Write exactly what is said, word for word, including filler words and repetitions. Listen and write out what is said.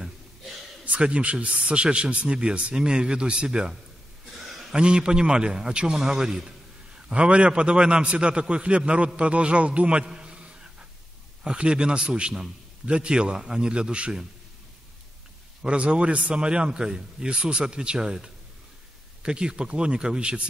сходившим, сошедшим с небес, имея в виду себя. Они не понимали, о чем он говорит. Говоря: «Подавай нам всегда такой хлеб», народ продолжал думать о хлебе насущном, для тела, а не для души. В разговоре с самарянкой Иисус отвечает, каких поклонников ищет.